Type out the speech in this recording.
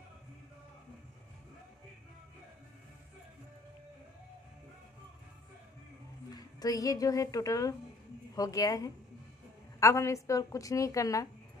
तो ये जो है टोटल हो गया है। अब हमें इस पर और कुछ नहीं करना।